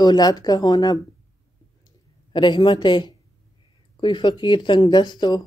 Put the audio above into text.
औलाद का होना रहमत है। कोई फ़कीर तंग दस्त हो।